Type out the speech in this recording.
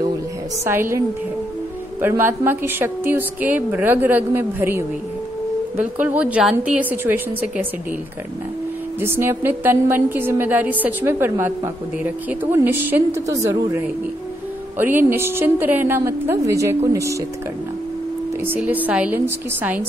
है, साइलेंट है, परमात्मा की शक्ति उसके रग रग में भरी हुई है, बिल्कुल वो जानती है सिचुएशन से कैसे डील करना है। जिसने अपने तन मन की जिम्मेदारी सच में परमात्मा को दे रखी है तो वो निश्चिंत तो जरूर रहेगी, और ये निश्चिंत रहना मतलब विजय को निश्चित करना। तो इसीलिए साइलेंस की साइंस।